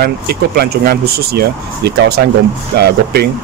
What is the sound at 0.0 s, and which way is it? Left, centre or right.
Speech, right.